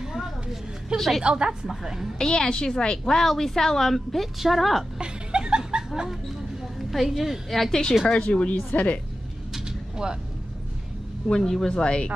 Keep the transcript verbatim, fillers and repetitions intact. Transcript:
He was like, oh, that's nothing. Yeah, and she's like, well, we sell them. Bitch, shut up. Like, just, I think she heard you when you said it. What? When you was like,